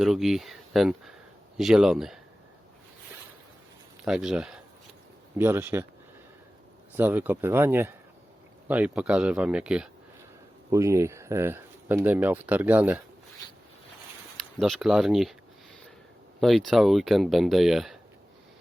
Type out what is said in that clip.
Drugi ten zielony. Także biorę się za wykopywanie. No i pokażę Wam, jakie później będę miał wtargane do szklarni. No i cały weekend będę je